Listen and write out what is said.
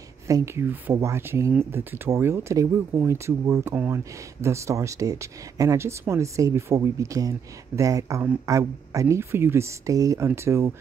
Thank you for watching the tutorial. Today we're going to work on the star stitch. And I just want to say before we begin that I need for you to stay until